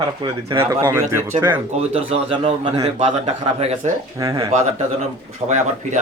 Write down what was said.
খারাপ করে দিচ্ছেন এত কমে দিয়ে, বুঝছেন? কবুতর যেন মানে যে বাজারটা খারাপ হয়ে গেছে, বাজারটা যেন সবাই আবার ফিরে।